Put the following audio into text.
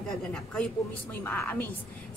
Nagaganap. Kayo po mismo ay maa-amaze.